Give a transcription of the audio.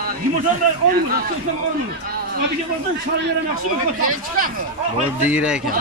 Yumurtanı da almır, almır. Abi bazen çay veren yaxşı mı? Bu digira ekan.